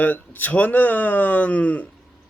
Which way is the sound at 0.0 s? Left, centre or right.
Left.